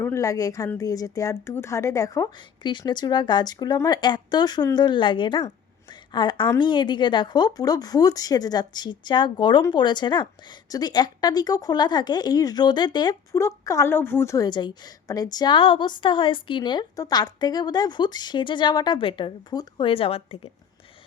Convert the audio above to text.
দারুণ লাগে এখান দিয়ে যেতে। আর দুধারে দেখো কৃষ্ণচূড়া গাছগুলো আমার এত সুন্দর লাগে না। আর আমি এদিকে দেখো পুরো ভূত সেজে যাচ্ছি, যা গরম পড়েছে না, যদি একটা দিকও খোলা থাকে এই রোদেতে পুরো কালো ভূত হয়ে যাই, মানে যা অবস্থা হয় স্কিনের, তো তার থেকে বোধহয় ভূত সেজে যাওয়াটা বেটার ভূত হয়ে যাওয়ার থেকে।